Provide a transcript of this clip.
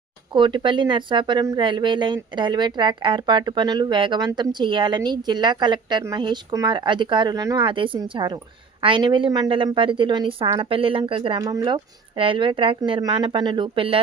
Kotipalli Narsapuram railway line railway track ఏర్పాటు పనులు వేగవంతం చేయాలని జిల్లా కలెక్టర్ మహేష్ కుమార్ అధికారులను ఆదేశించారు. అయినవిల్లి మండలం పరిధిలోని సానపల్లి లంక గ్రామంలో రైల్వే ట్రాక్ నిర్మాణ పనులు పిల్లర్.